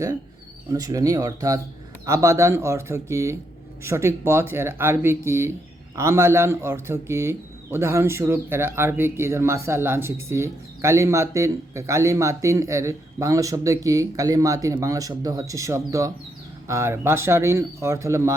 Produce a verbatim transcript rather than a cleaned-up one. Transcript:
অনুশীলনী, অর্থাৎ আবাদান অর্থ কি, সঠিক পথ এর আরবি কি, আমালান অর্থ কি, উদাহরণস্বরূপ এর আরবি কি, যেমন মাসালান শিখছি। কালিমাতিন, কালিমাতিন এর বাংলা শব্দ কি? কালিমাতিন বাংলা শব্দ হচ্ছে শব্দ। আর বাসারিন অর্থ হলো।